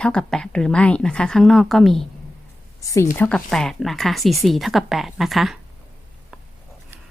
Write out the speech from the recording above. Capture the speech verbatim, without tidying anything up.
เท่ากับ แปด หรือไม่นะคะ ข้างนอกก็มี สี่ เท่ากับ แปด นะคะ สี่ สี่ เท่ากับ แปด นะคะ